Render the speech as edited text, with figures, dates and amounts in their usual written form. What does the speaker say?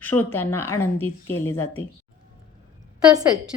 श्रोत्यांना आनंदित केले जाते. तसेच.